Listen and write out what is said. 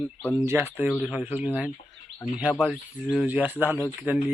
पण जास्त एवढे सोडले नाहीत. आणि ह्या बाजू जे असं झालं की त्यांनी.